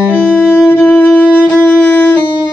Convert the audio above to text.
(no speech)